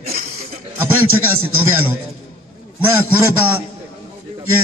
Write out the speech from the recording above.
A budem čakať asi do Vianoc. Moja choroba je